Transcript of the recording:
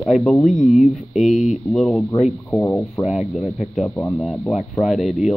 I believe, a little grape coral frag that I picked up on that Black Friday deal.